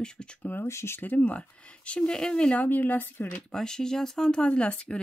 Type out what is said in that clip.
3,5 numaralı şişlerim var. Şimdi evvela bir lastik örerek başlayacağız. Fantazi lastik.